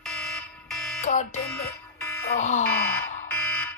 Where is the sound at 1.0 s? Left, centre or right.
Left.